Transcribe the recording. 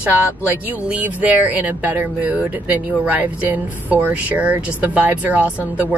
Shop. Like, you leave there in a better mood than you arrived in for sure. Just the vibes are awesome. The